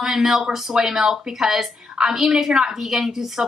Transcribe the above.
Almond milk or soy milk, because even if you're not vegan, you can still